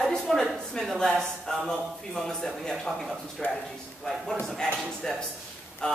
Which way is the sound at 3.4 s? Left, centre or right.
Left.